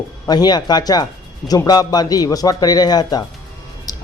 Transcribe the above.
અહીંયા કાચા ઝૂંપડા બાંધી વસવાટ કરી રહ્યા હતા.